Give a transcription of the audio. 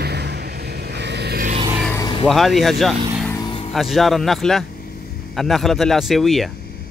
وهذه أشجار النخلة الآسيوية.